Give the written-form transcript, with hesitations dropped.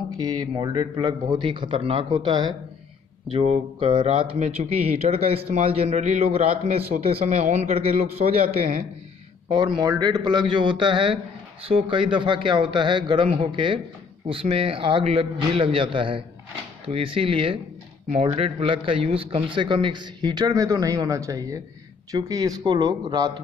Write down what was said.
कि moulded plug बहुत ही ख़तरनाक होता है, जो रात में, चूँकि हीटर का इस्तेमाल जनरली लोग रात में सोते समय ऑन करके लोग सो जाते हैं, और मोल्डेड प्लग जो होता है सो कई दफ़ा क्या होता है, गर्म होके उसमें आग भी लग जाता है। तो इसीलिए मोल्डेड प्लग का यूज़ कम से कम एक हीटर में तो नहीं होना चाहिए, क्योंकि इसको लोग रात।